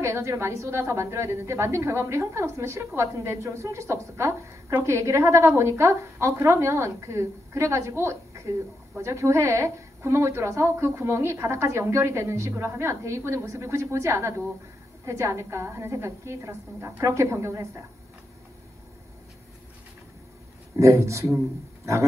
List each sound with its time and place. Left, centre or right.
0.0 s a woman's voice: right
20.7 s a woman's voice: right